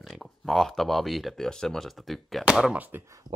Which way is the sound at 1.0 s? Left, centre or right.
Centre.